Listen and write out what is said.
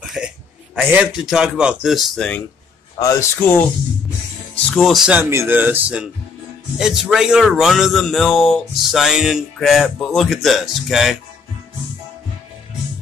I have to talk about this thing. The school sent me this, and it's regular run-of-the-mill sign and crap, but look at this, okay?